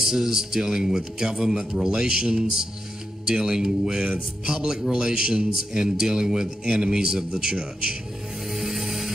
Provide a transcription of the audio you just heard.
Dealing with government relations, dealing with public relations, and dealing with enemies of the church.